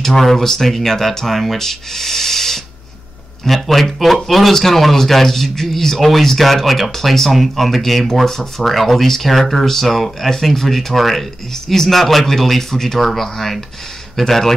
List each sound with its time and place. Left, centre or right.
0.0 s a man's voice: centre
11.5 s speech: centre
11.9 s speech: centre